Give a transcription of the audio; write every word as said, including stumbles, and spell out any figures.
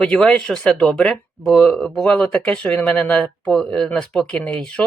Сподіваюсь, що все добре, бо бувало таке, що він в мене на, на спокій не йшов.